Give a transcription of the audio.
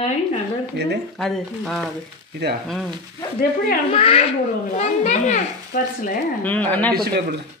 நல்லா. எது? அது அது. இதா? இது எப்படி அந்த போடுவாங்களா பர்ஸில்? ம், அண்ணா. Tissue paper.